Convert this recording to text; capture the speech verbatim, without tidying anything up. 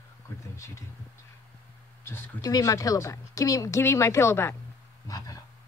Good thing she didn't. Just good thing Give me my pillow she didn't. back. Give me, give me my pillow back. My pillow.